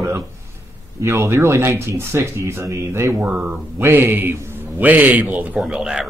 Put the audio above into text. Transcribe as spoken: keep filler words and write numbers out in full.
You know, the early nineteen sixties, I mean, they were way, way below the Corn Belt average.